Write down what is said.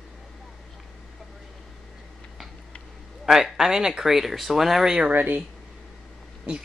Alright, I'm in a crater, so whenever you're ready, you